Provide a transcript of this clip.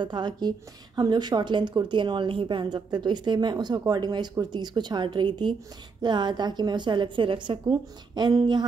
था कि हम लोग short length kurti and all नहीं पहन सकते, तो इसलिए मैं उस अकॉर्डिंग मैं इस कुर्तीज़ को छाँट रही थी ताकि मैं उसे अलग से रख सकूँ। एंड यहाँ।